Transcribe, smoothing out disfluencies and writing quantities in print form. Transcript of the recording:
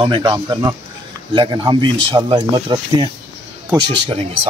में काम करना, लेकिन हम भी इंशाल्लाह हिम्मत रखते हैं, कोशिश करेंगे।